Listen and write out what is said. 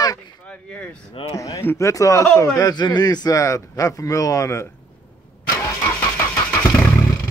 5 years. No, eh? That's awesome. That's Janice ad. Half a mil on it.